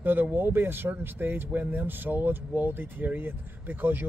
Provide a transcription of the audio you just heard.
Now there will be a certain stage when them solids will deteriorate because